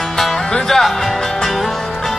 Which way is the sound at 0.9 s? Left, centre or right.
Centre.